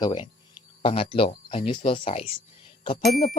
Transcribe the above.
Gawin. Pangatlo, unusual size. Kapag